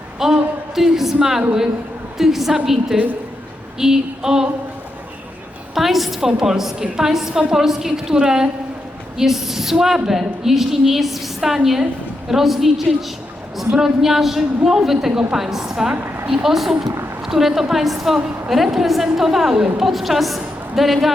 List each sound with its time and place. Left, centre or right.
0.2 s a woman's voice: centre
5.7 s a woman's voice: centre
15.7 s a woman's voice: right; by 21.1 s centre